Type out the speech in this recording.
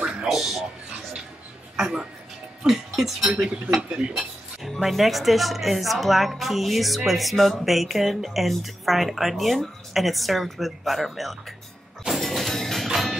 I love it. It's really, really good. My next dish is black peas with smoked bacon and fried onion, and it's served with buttermilk.